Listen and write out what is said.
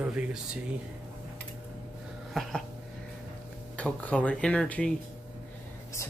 If you can see, Coca-Cola Energy.